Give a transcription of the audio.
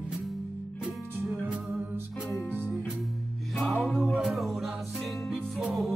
Pictures crazy. How the world I've seen before.